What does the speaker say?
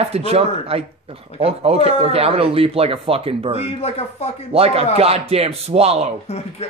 Have to jump. Okay, I'm gonna leap like a fucking bird. Leap like a fucking Like a goddamn swallow.